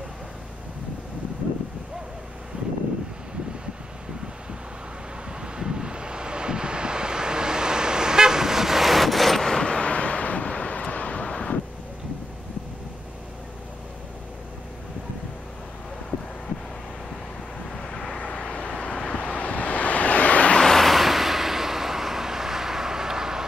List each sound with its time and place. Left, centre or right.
2.5 s vehicle: right
5.4 s vehicle: centre
9.7 s vehicle: left
17.6 s vehicle: centre
19.3 s vehicle: left
20.7 s vehicle: centre